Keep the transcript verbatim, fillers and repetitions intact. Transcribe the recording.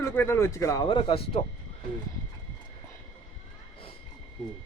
வேணாலும் வச்சுக்கலாம், அவரை கஷ்டம். ம். ம்.